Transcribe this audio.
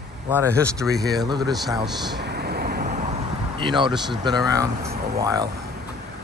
A lot of history here. Look at this house. You know, this has been around for a while.